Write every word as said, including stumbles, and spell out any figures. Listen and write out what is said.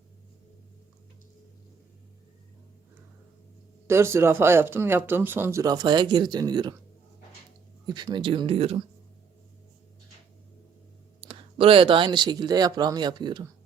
dört zürafa yaptım. Yaptığım son zürafaya geri dönüyorum. İpimi düğümlüyorum. Buraya da aynı şekilde yaprağımı yapıyorum.